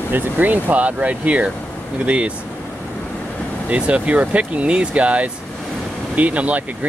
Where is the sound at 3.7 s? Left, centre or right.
Right.